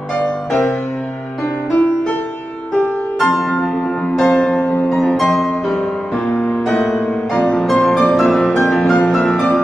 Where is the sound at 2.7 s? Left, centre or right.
Left.